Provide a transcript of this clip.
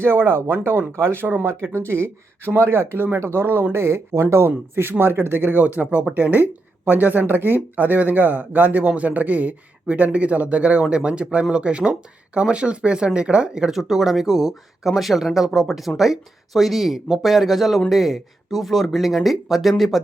Vijayawada one town Kaleshwaram market నుంచి సుమారుగా kilometre దూరంలో ఉండే one town fish market దగ్గరగా వచ్చిన ప్రాపర్టీ అండి. పంజా సెంటర్కి, అదేవిధంగా గాంధీ బొమ్మ సెంటర్కి, వీటన్నిటికీ చాలా దగ్గరగా ఉండే మంచి prime location, commercial space అండి. ఇక్కడ చుట్టూ కూడా మీకు commercial rental properties ఉంటాయి. సో ఇది 36 గజాల్లో ఉండే 2 ఫ్లోర్ బిల్డింగ్ అండి. 18